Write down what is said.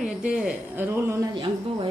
Iade roll-ona re·anggipa.